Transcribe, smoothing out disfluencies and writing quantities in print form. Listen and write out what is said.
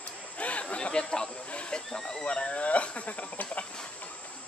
មានទៀតចប់ មានទៀតចប់ អួត។